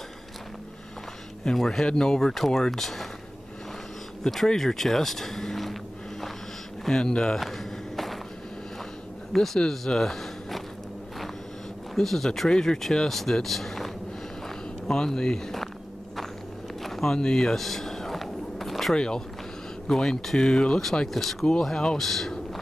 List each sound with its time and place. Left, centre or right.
1.4 s speech: centre
4.2 s speech: centre
6.8 s speech: centre
7.3 s walk: centre
9.3 s speech: centre
11.9 s speech: centre
14.9 s speech: centre
16.8 s a sound: centre
18.9 s speech: centre
21.1 s speech: centre